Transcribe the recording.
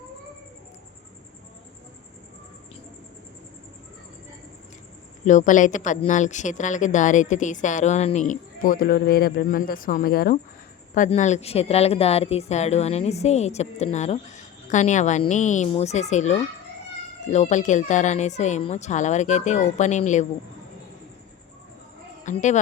లోపలైతే 14 క్షేత్రాలకి దారి అయితే తీశారు అని పోతులూరి వీరబ్రహ్మేంద్ర స్వామి గారు 14 క్షేత్రాలకి దారి తీశాడు అని అనేసి చెప్తున్నారు. కానీ అవన్నీ మూసేసేలు, లోపలికి వెళ్తారనేసి ఏమో చాలా వరకు అయితే ఓపెన్ ఏం లేవు. అంటే.